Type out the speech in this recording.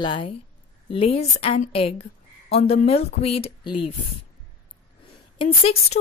Lays an egg on the milkweed leaf. In 6 to